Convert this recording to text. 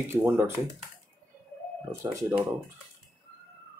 Q1 dot c dot slash a dot out.